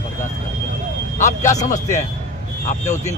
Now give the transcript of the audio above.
बर्दाश्त करते हैं। आप क्या समझते हैं? आपने उस दिन।